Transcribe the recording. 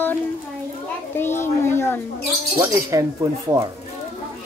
3 million. What is handphone for?